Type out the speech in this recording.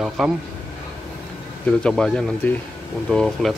Welcome. Kita coba aja nanti untuk lihat.